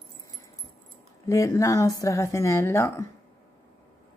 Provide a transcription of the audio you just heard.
La nostra catenella.